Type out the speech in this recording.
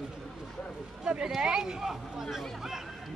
Добрий день.